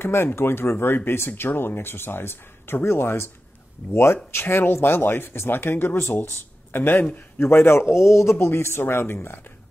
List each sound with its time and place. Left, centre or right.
0.0 s speech: left